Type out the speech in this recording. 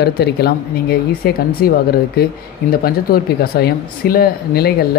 கருத்தரிக்கலாம். நீங்கள் ஈஸியாக கன்சீவ் ஆகிறதுக்கு இந்த பஞ்சதோர்ப்பி கஷாயம் சில நிலைகளில்.